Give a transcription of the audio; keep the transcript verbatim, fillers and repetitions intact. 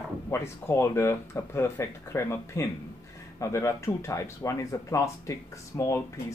What is called a, a perfect Kremer pin. Now there are two types. One is a plastic small piece.